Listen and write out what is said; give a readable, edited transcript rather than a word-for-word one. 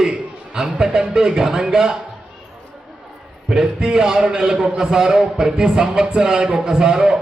అంతకంటే ఘనంగా ప్రతి 6 నెలలకు ఒక్కసారో, ప్రతి సంవత్సరానికి ఒక్కసారో.